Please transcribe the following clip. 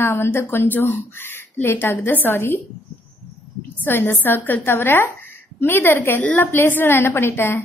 நான் வந்து கொஞ்சம் லேட் ஆகுது, சாரி. ஸோ இந்த சர்க்கிள் தவிர மீத இருக்க எல்லா பிளேஸ்லையும் நான் என்ன பண்ணிட்டேன்?